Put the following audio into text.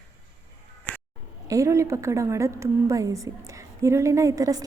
ಈರುಳ್ಳಿ ಪಕೋಡ ಮಾಡೋದು ತುಂಬ ಈಸಿ. ಈರುಳ್ಳಿನ ಈ ಥರ.